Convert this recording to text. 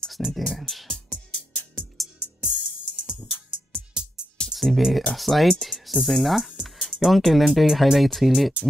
Sinento kanje, sibe aside, size la yonke lento eyi-highlightile.